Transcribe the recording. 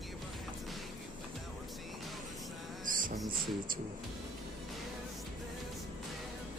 34处。